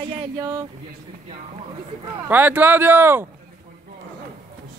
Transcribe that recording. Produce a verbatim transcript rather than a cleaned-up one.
Elio. Vai Claudio!